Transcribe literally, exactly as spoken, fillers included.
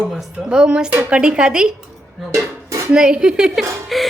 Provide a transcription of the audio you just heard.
મસ્ત. બહુ મસ્ત. કઢી ખાધી? નહીં.